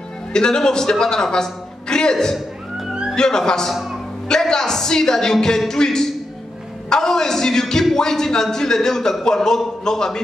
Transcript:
In the name of sijapata nafasi, create hiyo nafasi. Let us see that you can do it. Otherwise, if you keep waiting until the day utakuwa not, I mean,